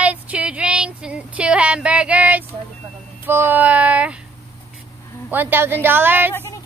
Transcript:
Two drinks and two hamburgers for $1,000.